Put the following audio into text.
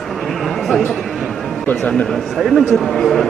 Side నుంచి.